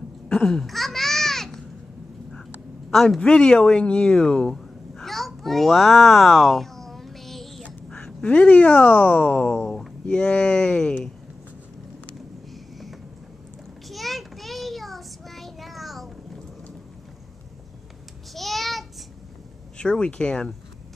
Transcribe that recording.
Come on! I'm videoing you. Nobody Wow. Video me. Video. Yay. Can't videos right now. Can't. Sure we can.